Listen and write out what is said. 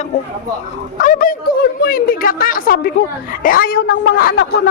Ko. Ano ba yung kuhol mo? Hindi gata. Sabi ko, eh ayaw ng mga anak ko.